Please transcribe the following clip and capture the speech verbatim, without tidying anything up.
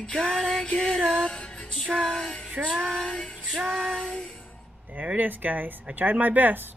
You gotta get up, try, try, try. There it is, guys. I tried my best.